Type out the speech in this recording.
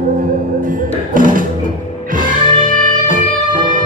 (no speech)